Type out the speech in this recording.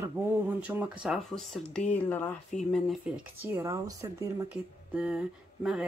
جربوه وأنتم كتعرفوا السرديل راه فيه منافع كثيرة، والسرديل ما.